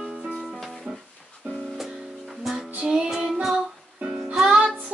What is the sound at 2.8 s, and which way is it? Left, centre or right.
Music, centre.